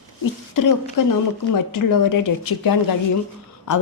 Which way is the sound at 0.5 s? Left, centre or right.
Left.